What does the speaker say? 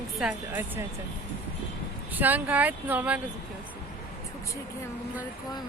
Güzel, aç aç aç. Şu an gayet normal gözüküyorsun. Çok çirkin, bunları koyma.